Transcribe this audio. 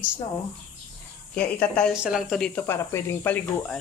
No? Kaya itatiles na lang to dito para pwedeng paliguan.